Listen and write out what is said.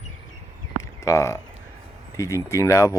ก็ ที่จริงๆแล้ว